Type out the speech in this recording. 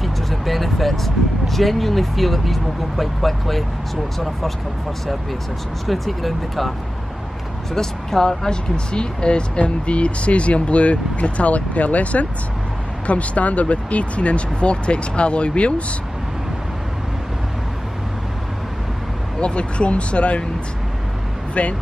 Features and benefits. Genuinely feel that these will go quite quickly, so it's on a first come first served basis. So I'm just going to take you around the car. So this car, as you can see, is in the Cesium Blue metallic pearlescent. Comes standard with 18-inch Vortex alloy wheels. A lovely chrome surround vent.